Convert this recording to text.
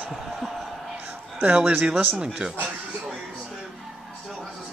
What the hell is he listening to?